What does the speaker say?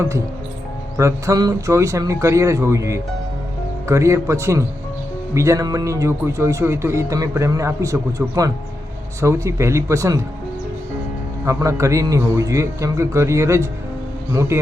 નથી. પ્રથમ ચોઈસ એમની કરિયર જ હોવી જોઈએ. કરિયર પછીની બીજા નંબરની જો કોઈ ચોઈસ હોય તો એ તમે પ્રેમને આપી શકો છો, પણ સૌથી પહેલી પસંદ આપણા કરિયરની હોવી જોઈએ, કેમ કે કરિયર જ મોટી.